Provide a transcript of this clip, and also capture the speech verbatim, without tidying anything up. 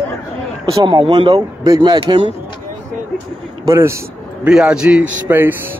It's on my window, Big Mac Hemi. But it's B I G space.